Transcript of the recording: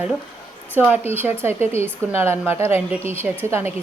So ఆ T shirts అయితే తీసుకున్నాడు అనమాట. 2 టీ షర్ట్స్ తనకి.